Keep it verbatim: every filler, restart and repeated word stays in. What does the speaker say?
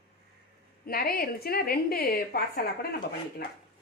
நிறைய இருந்துச்சுன்னா ரெண்டு பார்சலாக கூட நம்ம பண்ணிக்கலாம்.